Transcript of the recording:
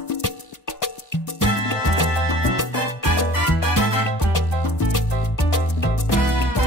(no speech)